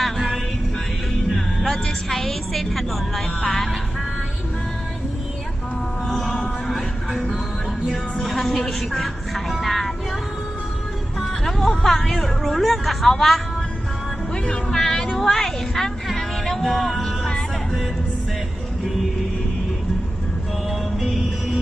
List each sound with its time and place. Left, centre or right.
0.0 s music: centre
6.1 s music: centre
6.7 s a sound: centre
8.2 s music: centre
11.2 s a sound: centre
14.4 s music: centre
21.0 s music: centre